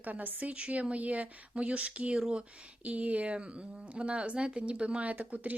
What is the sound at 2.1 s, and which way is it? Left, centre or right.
Speech, centre.